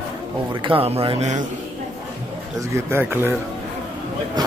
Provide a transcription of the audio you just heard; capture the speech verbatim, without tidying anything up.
Over the comm right now. Let's get that clear.